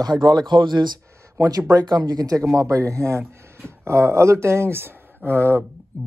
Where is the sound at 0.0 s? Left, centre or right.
Right.